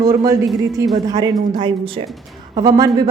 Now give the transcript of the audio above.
Normal ડિગ્રીથી વધારે નોંધાયું છે. હવામાન વિભાગ.